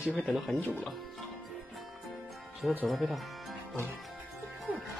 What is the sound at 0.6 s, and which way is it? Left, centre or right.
Speech, left.